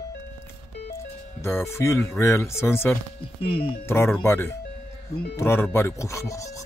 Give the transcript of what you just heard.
The fuel rail sensor, throttle body. Throttle body.